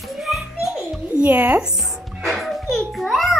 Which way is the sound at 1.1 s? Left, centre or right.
Right.